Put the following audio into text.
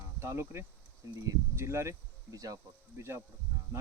ತಾಲೂಕು ರೀ? ಸಿಂದಗಿ. ಜಿಲ್ಲಾ ರೀ? ಬಿಜಾಪುರ. ಬಿಜಾಪುರ.